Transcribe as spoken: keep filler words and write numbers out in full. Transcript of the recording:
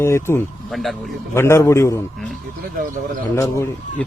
इथून भंडारबोडी. भंडारबोडीवरून. भंडारबोडी.